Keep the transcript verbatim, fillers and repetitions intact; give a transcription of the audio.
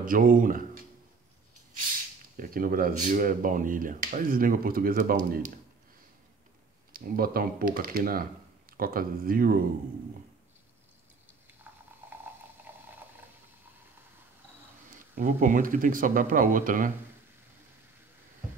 Jonah. E aqui no Brasil é baunilha. País de língua portuguesa é baunilha. Vamos botar um pouco aqui na Coca Zero. Não vou pôr muito que tem que sobrar pra outra, né?